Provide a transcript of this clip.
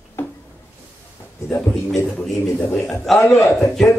מדברים, מדברים, מדברים. לא, אתה כן.